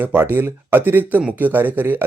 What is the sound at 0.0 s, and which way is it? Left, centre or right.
Speech, right.